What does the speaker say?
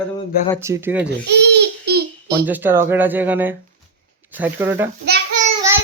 তুমি দেখাচ্ছি, ঠিক আছে? 50টা রকেট আছে এখানে, সাইড করো এটা। দেখেন।